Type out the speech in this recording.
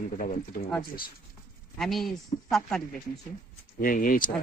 तपाईँहरू कुटुम्ब हजुर, हामी 7 तारिकदेखि छौँ। यहीँ छ।